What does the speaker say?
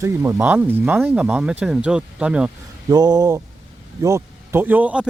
저기 뭐 2만 원인가 만 몇천 원이면 저 하면 요 앞에.